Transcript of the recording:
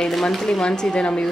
இது monthly once இதை நம்ம யூஸ்.